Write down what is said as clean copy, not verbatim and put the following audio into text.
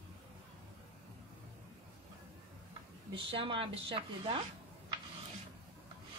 بالشمعة بالشكل ده.